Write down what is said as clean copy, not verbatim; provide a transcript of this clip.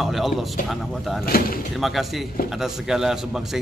Oleh Allah Subhanahu wa taala. Terima kasih atas segala sumbangsihnya.